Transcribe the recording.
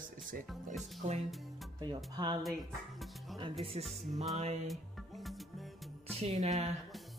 It's clean for your palate. And this is my tuna.